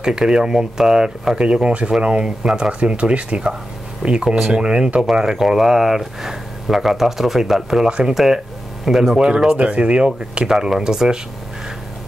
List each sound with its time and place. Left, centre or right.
0.0 s speech: centre
5.2 s speech: centre; by 10.4 s right
10.4 s speech: centre